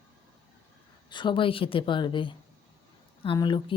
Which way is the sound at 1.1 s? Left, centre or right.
Centre.